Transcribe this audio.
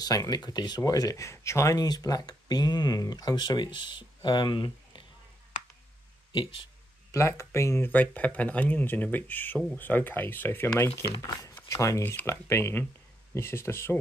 Something liquidy. So what is it? Chinese black bean. Oh, so it's black beans, red pepper and onions in a rich sauce. Okay, so if you're making Chinese black bean, this is the sauce.